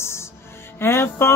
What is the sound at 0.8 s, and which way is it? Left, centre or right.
Music, left.